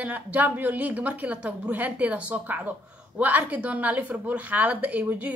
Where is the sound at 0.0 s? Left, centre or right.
Right.